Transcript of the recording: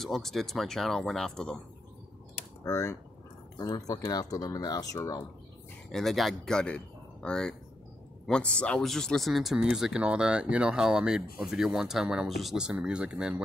Orcs did to my channel, I went after them. Alright? I went fucking after them in the Astrorealm. And they got gutted. Alright? Once I was just listening to music and all that. You know how I made a video one time when I was just listening to music and then